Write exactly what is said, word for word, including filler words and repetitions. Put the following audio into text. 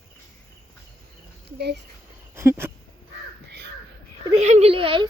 Guys, ഇത് കണ്ടില്ലേ guys?